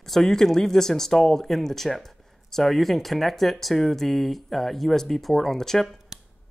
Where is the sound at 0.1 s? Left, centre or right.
Centre.